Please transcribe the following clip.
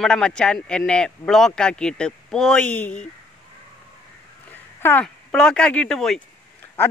നമ്മുടെ മച്ചാൻ എന്നെ ബ്ലോക്കാക്കിയിട്ട് പോയി. ബ്ലോക്കാക്കിയിട്ട് പോയി.